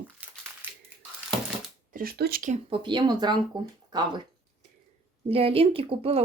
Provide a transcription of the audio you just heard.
Три штучки, поп'ємо зранку кави. Для Алінки купила.